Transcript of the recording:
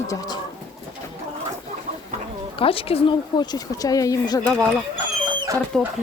Їдять. Качки знов хочуть, хоча я їм вже давала картоплю.